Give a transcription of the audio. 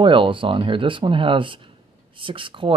Coils on here. This one has 6 coils.